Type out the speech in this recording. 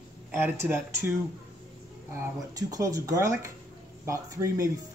Added to that two cloves of garlic, about three, maybe